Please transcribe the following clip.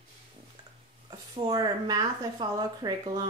For math, I follow a curriculum.